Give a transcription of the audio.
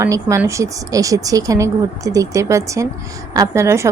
অনেক মানুষ এসেছে এখানে ঘুরতে, দেখতে পাচ্ছেন আপনারা।